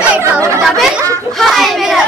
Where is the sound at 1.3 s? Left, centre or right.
Centre.